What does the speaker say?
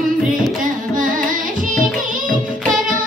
Amritavarshini.